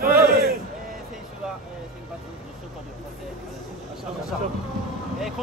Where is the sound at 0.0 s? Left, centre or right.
Right.